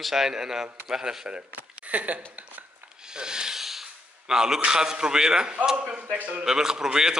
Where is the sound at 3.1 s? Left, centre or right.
Centre.